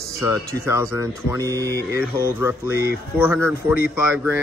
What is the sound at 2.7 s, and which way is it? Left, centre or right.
Speech, left.